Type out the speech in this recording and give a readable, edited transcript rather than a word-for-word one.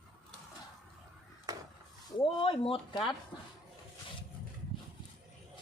โอ้ย มดกัด